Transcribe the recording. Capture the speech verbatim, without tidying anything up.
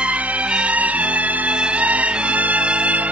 (no speech)